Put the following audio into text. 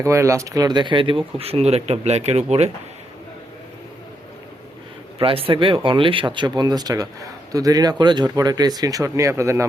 একেবারে last colour দেখাই দিব, খুব সুন্দর একটা ব্ল্যাকের উপরে। প্রাইস থাকবে অনলি 750 টাকা। তো দেরি না করে ঝটপট একটা স্ক্রিনশট নিয়ে আপনাদের নাম।